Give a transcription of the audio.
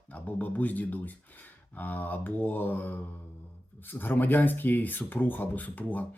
Або бабусь, дідусь, або громадянський супруг або супруга.